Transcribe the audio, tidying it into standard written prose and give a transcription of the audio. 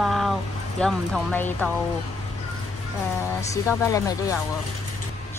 包，有唔同味道，士多啤梨味都有喎。